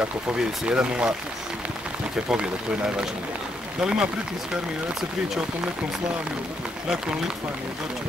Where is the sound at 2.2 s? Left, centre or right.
Centre.